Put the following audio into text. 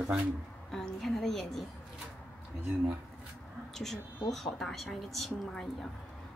嗯，你看它的眼睛。眼睛怎么了？就是不好大，像一个青蛙一样。